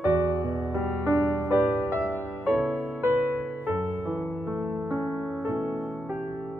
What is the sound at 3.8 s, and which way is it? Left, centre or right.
Music, centre.